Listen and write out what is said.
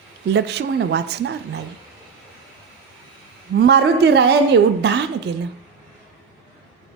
लक्ष्मण वाचणार नाही. मारुती रायाने उड्डाण केलं.